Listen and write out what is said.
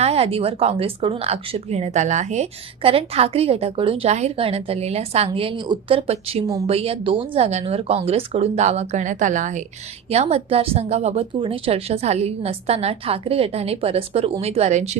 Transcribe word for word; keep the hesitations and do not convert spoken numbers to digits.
यादीवर काँग्रेसकडून आक्षेप घेण्यात आला आहे, कारण ठाकरे गटाकडून जाहीर करण्यात आलेल्या सांगली आणि उत्तर पश्चिम मुंबई या दोन जागांवर काँग्रेसकडून दावा करण्यात आला आहे. या मतदारसंघाबाबत पूर्ण चर्चा झालेली नसताना ठाकरे गटाने परस्पर उमेदवारांची.